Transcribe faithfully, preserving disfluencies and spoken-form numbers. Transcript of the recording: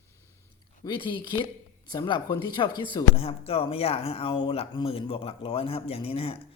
วิธีคิดสำหรับคนที่ชอบคิดสูตรนะครับ ก็ไม่ยากฮะเอาหลักหมื่นบวกหลักร้อยนะครับ อย่างนี้นะฮะ